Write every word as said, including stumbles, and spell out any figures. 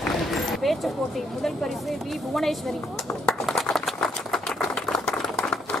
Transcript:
பேச்சு போட்டி முதல் பரிசு we Bhuvaneswari.